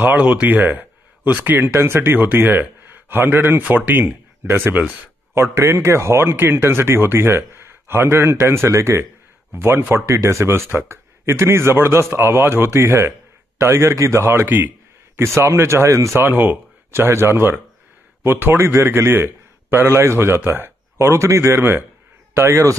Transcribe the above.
दहाड़ होती है उसकी इंटेंसिटी होती है 114 डेसिबल्स और ट्रेन के हॉर्न की इंटेंसिटी होती है 110 से लेके 140 डेसिबल्स तक। इतनी जबरदस्त आवाज होती है टाइगर की दहाड़ की कि सामने चाहे इंसान हो चाहे जानवर, वो थोड़ी देर के लिए पैरालाइज हो जाता है और उतनी देर में टाइगर उसे।